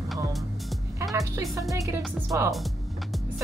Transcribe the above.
Home, and actually some negatives as well.